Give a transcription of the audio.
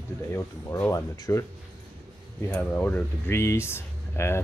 Today or tomorrow, I'm not sure. We have ordered the grease and